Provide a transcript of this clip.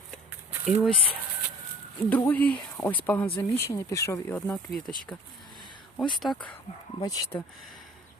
І ось другий, ось пагон заміщення пішов і одна квіточка. Ось так, бачите.